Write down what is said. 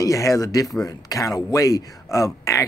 Has a different kind of way of